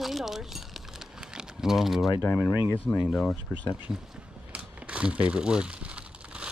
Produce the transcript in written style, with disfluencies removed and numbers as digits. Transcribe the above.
Million dollars. Well, the right diamond ring is $1 million. Perception. Your favorite word.